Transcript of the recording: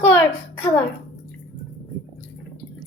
খাবার।